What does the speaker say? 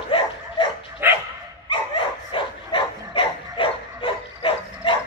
(no speech)